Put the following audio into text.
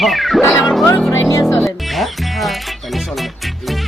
তাহলে আমার বড় ঘোড়ায় নিয়ে চলেন। হ্যাঁ। হ্যাঁ। তাহলে চলো।